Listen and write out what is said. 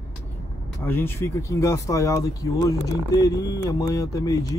A gente fica aqui engastalhado aqui hoje o dia inteirinho, amanhã até meio-dia.